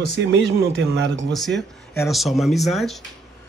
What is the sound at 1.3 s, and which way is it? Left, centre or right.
Speech, centre.